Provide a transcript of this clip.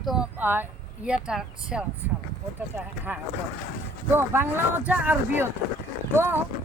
তো ইয়েটা ওটা হ্যাঁ, তো বাংলাও যা আরবিও তা। তো।